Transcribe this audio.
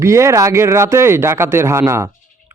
বিয়ের আগের রাতেই ডাকাতের হানা।